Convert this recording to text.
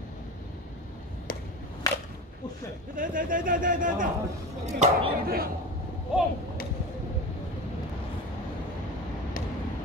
됐다, 됐다, 됐다, 됐다, 됐다.